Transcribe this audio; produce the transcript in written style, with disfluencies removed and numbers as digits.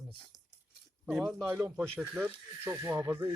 Ama naylon poşetler çok muhafaza.